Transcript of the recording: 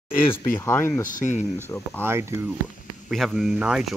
Is behind the scenes of iDo. We have Nigel.